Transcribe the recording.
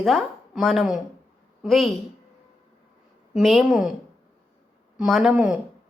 లేదా మనము, వి. మేము, మనము.